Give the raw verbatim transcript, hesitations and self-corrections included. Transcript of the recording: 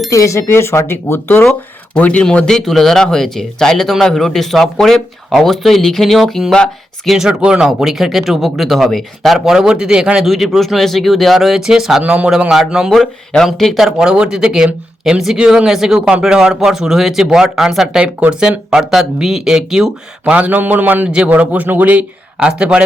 SAQ এর সঠিক উত্তরও বইটির মধ্যেই তুলে ধরা হয়েছে। চাইলে তোমরা ভিডিওটি স্টপ করে অবশ্যই লিখে নিও কিংবা স্ক্রিনশট করে নাও, পরীক্ষার ক্ষেত্রে উপকৃত হবে। তার পরবর্তীতে এখানে দুইটি প্রশ্ন এসএকিউ দেওয়া রয়েছে, সাত নম্বর এবং আট নম্বর। এবং ঠিক তার পরবর্তী থেকে এমসিকিউ এবং এসএকিউ কমপ্লিট হওয়ার পর শুরু হয়েছে বট answer type question, অর্থাৎ B A Q. পাঁচ নম্বর মানের যে বড় প্রশ্নগুলি আসতে পারে।